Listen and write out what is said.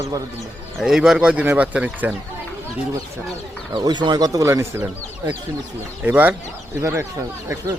12 দিন। এইবার কয় দিনের বাচ্চা নিচ্ছেন? বীর বাচ্চা। ওই সময় কতগুলো নিচ্ছিলেন? 100 নিচ্ছিলাম। এবার? এবার 100।